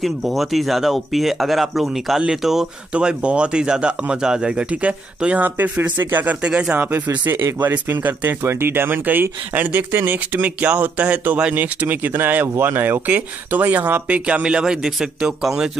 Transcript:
बहुत ही ज़्यादा ओपी है, अगर आप लोग निकाल लेते हो तो भाई बहुत ही ज़्यादा मजा आ जाएगा, ठीक है। तो यहाँ पे फिर से क्या करते गए, यहाँ पे फिर से एक बार स्पिन करते हैं 20 डायमंड का ही एंड देखते हैं नेक्स्ट में क्या होता है। तो भाई नेक्स्ट में कितना आया, 1 आया, ओके। तो भाई यहाँ पे क्या मिला भाई, देख सकते हो।